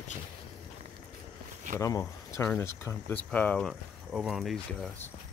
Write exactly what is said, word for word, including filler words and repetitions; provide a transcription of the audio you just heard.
But I'm gonna turn this, this pile over on these guys.